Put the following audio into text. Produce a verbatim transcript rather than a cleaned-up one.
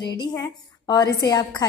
Ready है और इसे आप खा।